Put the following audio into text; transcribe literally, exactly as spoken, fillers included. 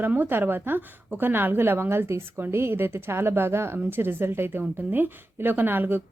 తర్వాత ఒక నాలుగు లవంగాలు తీసుకోండి. ఇదైతే చాలా బాగా మంచి రిజల్ట్ అయితే ఉంటుంది. ఇలా ఒక నాలుగు.